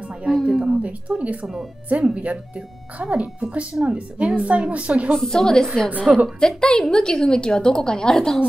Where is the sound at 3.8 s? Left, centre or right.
Right.